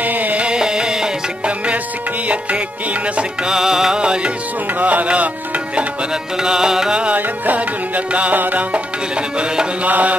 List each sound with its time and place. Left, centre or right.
0.0 s music: right
0.5 s music: centre
2.2 s music: right
3.4 s music: centre
4.0 s music: right
4.7 s music: right
6.4 s music: centre
7.2 s music: right
8.4 s music: right
8.7 s music: right
9.8 s music: right